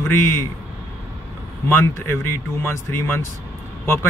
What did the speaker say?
Every month, every 2 months, 3 months वो आपका।